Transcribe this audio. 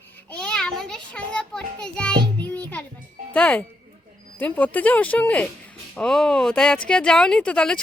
এ আমাদের সঙ্গে পড়তে যায় রিমি কারবারি। তাই তুমি পড়তে যাও ওর সঙ্গে? ও, তাই আজকে আর যাওনি তো তাহলে।